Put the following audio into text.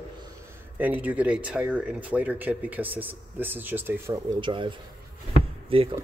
And you do get a tire inflator kit because this is just a front wheel drive vehicle.